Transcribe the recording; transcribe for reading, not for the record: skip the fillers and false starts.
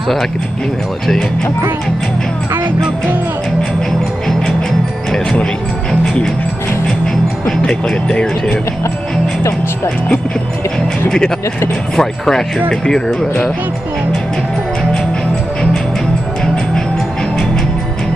So I could email it to you. Okay. I will go get it. Yeah, it's gonna be huge. Take like a day or two. Don't shut down the computer. Yeah, probably crash your computer, but.